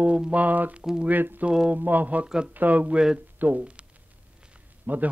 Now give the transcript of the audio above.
Māku e tō, mā whakatau e tō. Ma te.